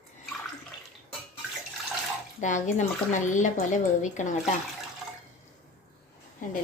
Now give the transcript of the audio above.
റാഗി നമുക്ക് നല്ല പോലെ വേവിക്കണം കേട്ടോ. കണ്ടില്ലേ?